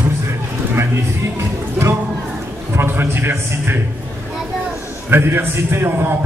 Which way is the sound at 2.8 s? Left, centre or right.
Right.